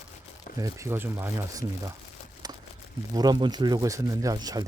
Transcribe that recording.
네, 비가 좀 많이 왔습니다. 물 한번 주려고 했었는데 아주 잘.